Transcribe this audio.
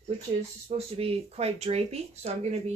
which is supposed to be quite drapey, so I'm going to be